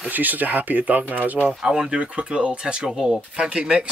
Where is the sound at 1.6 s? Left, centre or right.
Centre.